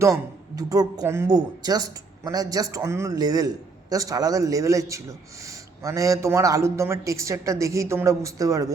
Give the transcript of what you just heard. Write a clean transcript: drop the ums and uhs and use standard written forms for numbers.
দম দুটোর combo just মানে জাস্ট অন্য লেভেল, জাস্ট আলাদা লেভেলের ছিল। মানে তোমার আলুর দমের টেক্সচারটা দেখেই তোমরা বুঝতে পারবে।